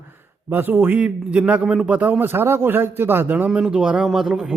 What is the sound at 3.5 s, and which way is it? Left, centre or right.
A man's voice, centre.